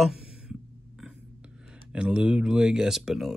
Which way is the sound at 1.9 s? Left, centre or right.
Centre.